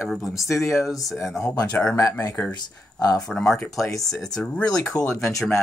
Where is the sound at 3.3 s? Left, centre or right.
Centre.